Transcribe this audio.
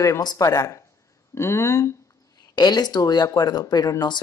Debemos parar. Él estuvo de acuerdo, pero no se